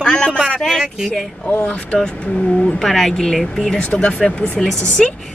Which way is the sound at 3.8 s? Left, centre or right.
Left.